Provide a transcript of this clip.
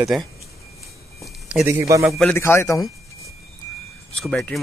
लेते हैं। ये देखिए, एक बार मैं आपको पहले दिखा देता हूँ उसको। बैटरी।